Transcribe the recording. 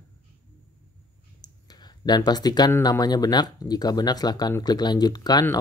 Dan pastikan namanya benar. Jika benar silahkan klik lanjutkan.